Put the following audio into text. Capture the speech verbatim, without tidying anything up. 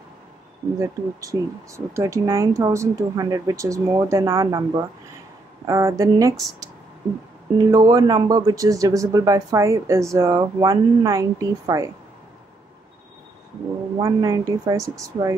The two, three. So thirty-nine thousand two hundred, which is more than our number. Uh, the next lower number which is divisible by five is, uh, one ninety-five. So one ninety-five, six five.